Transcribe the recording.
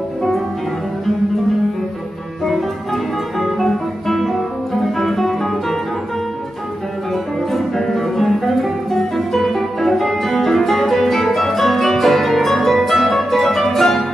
(no speech)